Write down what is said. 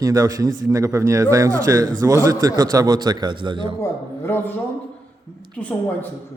Nie dało się nic innego pewnie zając życie złożyć, tylko trzeba było czekać na nią. Dokładnie. Rozrząd, tu są łańcuchy.